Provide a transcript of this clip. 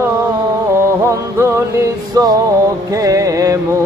ধুলি চোখে।